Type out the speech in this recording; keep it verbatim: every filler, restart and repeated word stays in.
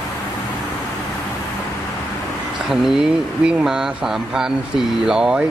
คันนี้วิ่งมา สามพันสี่ร้อย